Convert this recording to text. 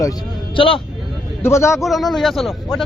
চলো, দুবাজা করে লইয়া চলো। ওটা।